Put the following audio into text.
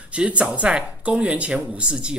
其实早在公元前5世纪。